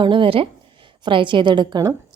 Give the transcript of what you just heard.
വരെ ഫ്രൈ ചെയ്തെടുക്കണം.